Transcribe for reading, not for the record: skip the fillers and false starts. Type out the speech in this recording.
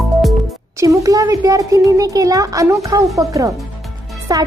चिमुकल्या विद्यार्थिनीने केला अनोखा उपक्रम. 60.